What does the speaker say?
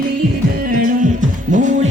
കിളികളും.